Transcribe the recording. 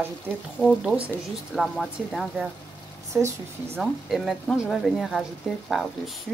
Rajouter trop d'eau, c'est juste la moitié d'un verre, c'est suffisant. Et maintenant, je vais venir rajouter par-dessus.